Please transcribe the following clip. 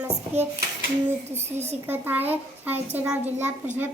मस्के. मी दुसरी शिकत आहे. शाळेचे नाव जिल्हा परिषद.